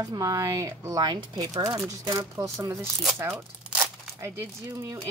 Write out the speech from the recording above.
My lined paper. I'm just going to pull some of the sheets out. I did zoom you